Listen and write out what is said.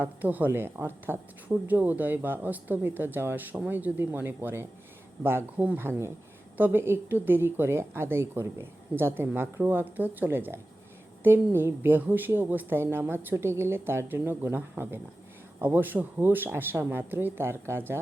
ওয়াক্ত হলে, অর্থাৎ সূর্য উদয় বা অস্তমিত যাওয়ার সময় যদি মনে পড়ে বা ঘুম ভাঙে, তবে একটু দেরি করে আদায় করবে, যাতে মাকরুহ ওয়াক্ত চলে যায়। তেমনি বেহুশি অবস্থায় নামাজ ছুটে গেলে তার জন্য গুনাহ হবে না। অবশ্য হুঁশ আসা মাত্রই তার কাজা।